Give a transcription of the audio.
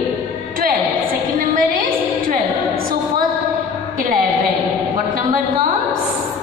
12. Second number is 12. So first 11. What number comes?